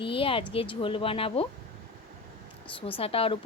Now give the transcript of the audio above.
দিয়ে আজকে ঝোল বানাবো। শসাটা ওর।